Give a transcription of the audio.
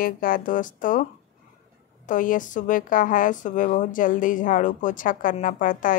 दोस्तों, तो ये सुबह का है, सुबह बहुत जल्दी झाड़ू पोछा करना पड़ता है।